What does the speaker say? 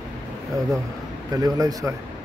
ایہہ اوہدا پہلے والا حصہ اے۔